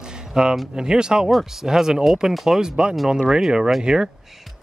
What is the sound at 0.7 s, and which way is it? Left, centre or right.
Speech, right.